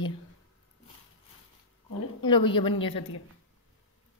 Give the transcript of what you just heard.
कौन? लो भैया, बन गया सतिया।